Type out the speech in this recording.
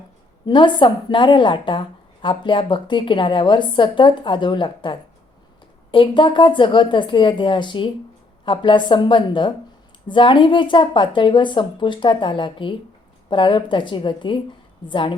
न संपणाऱ्या लाटा आपल्या भक्ती किनाऱ्यावर सतत आदळू लागतात. एकदा का जगत असलेल्या देहाशी आपला संबंध जाणीवेच्या पातळीवर संपुष्टात आला की प्रारब्धाची गती जाणीव.